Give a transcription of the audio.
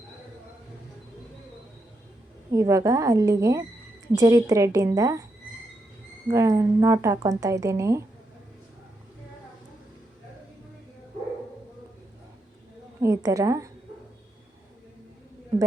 ಇವಾಗ ಅಲ್ಲಿಗೆ ಜರಿ ಥ್ರೆಡ್ಡಿಂದ ನಾಟ್ ಹಾಕ್ಕೊತಾ ಇದ್ದೀನಿ. ಈ ಥರ.